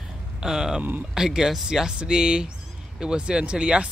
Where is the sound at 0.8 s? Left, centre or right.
Right.